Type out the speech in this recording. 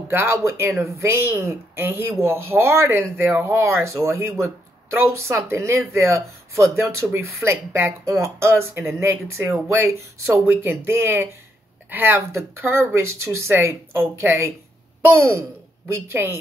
God will intervene and he will harden their hearts, or he will throw something in there for them to reflect back on us in a negative way, so we can then have the courage to say, okay, boom, we can't.